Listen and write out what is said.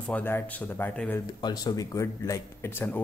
For that, so the battery will also be good. Like it's an